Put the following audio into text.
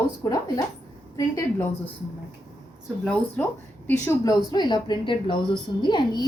Blouse కూడా ఇలా printed blouse వస్తుంది మనకి. సో బ్లౌజ్లో టిష్యూ బ్లౌజ్లో ఇలా ప్రింటెడ్ బ్లౌజ్ వస్తుంది. అండ్ ఈ